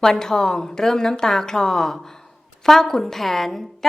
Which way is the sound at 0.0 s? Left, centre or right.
Centre.